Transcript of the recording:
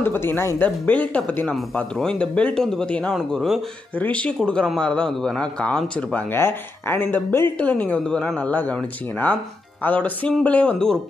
வந்து பார்த்தீங்கன்னா இந்த பெல்ட்டை பற்றி நம்ம பார்த்துருவோம். இந்த பெல்ட் வந்து பார்த்தீங்கன்னா உனக்கு ஒரு ரிஷி கொடுக்குற மாதிரி தான் வந்து பார்த்தீங்கன்னா காமிச்சிருப்பாங்க. அண்ட் இந்த பெல்ட்டில் நீங்கள் வந்து பார்த்தீங்கன்னா நல்லா கவனிச்சிங்கன்னா அதோட சிம்பிளே வந்து ஒரு